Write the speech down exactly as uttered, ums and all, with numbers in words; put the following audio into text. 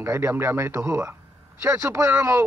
共伊念念的就好啊。下一次不要那么。